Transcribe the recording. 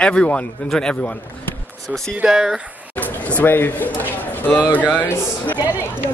Everyone. We're gonna join everyone. So we'll see you there. Just wave. Hello guys.